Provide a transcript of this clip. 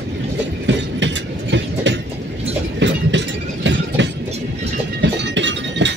(no speech)